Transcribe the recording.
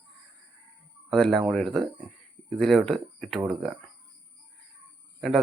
അതെല്ലാം കൂടെ എടുത്ത് ഇതിലോട്ട് ഇട്ട് കൊടുക്കുക. എന്നിട്ട്.